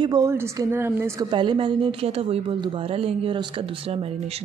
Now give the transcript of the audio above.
Bowl जिसके अंदर हमने इसको पहले मैरिनेट किया था वही बाउल दोबारा लेंगे और उसका दूसरा मैरिनेशन।